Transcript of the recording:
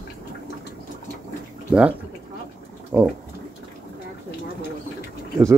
That? Oh. They're actually marble looking. Is it?